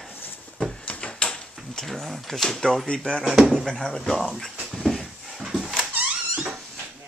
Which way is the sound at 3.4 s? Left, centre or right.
Centre.